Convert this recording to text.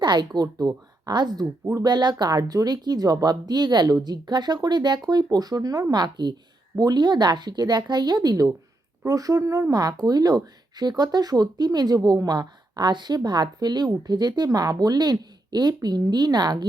তাই করত। আজ দুপুরবেলা কার জোরে কি জবাব দিয়ে গেল, জিজ্ঞাসা করে দেখো এই প্রসন্নর মাকে, বলিয়া দাসীকে দেখাইয়া দিল। প্রসন্নর মা কহিল, সে কথা সত্যি মেজ বৌমা, আজ সে ভাত ফেলে উঠে যেতে মা বললেন, এ পিণ্ডি না।